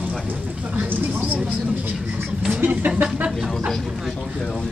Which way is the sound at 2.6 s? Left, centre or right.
Right.